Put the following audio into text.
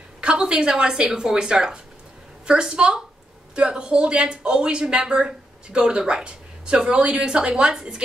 A couple things I want to say before we start off. First of all, throughout the whole dance, always remember to go to the right. So if we're only doing something once, it's